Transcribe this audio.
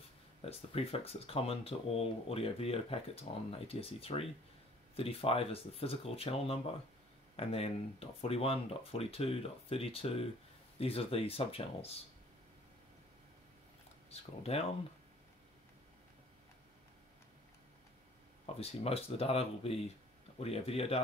That's the prefix that's common to all audio video packets on ATSC 3. 35 is the physical channel number, and then .41, .42, .32, these are the subchannels. Scroll down. Obviously most of the data will be audio video data.